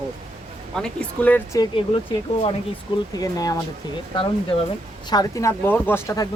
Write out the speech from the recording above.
অনেক স্কুলের চেক, এগুলো চেকও অনেক স্কুল থেকে নেয় আমাদের থেকে, তারাও নিতে পারবেন। 3.5 হাত বহর, গজটা থাকবে।